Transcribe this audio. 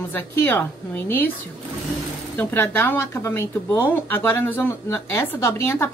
Aqui, ó, no início. Então, pra dar um acabamento bom, agora nós vamos... Essa dobrinha tá